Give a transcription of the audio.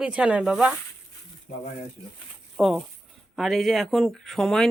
বিছানায় বাবা। বাবা এনেছিল। ও, আর এই যে এখন সময়।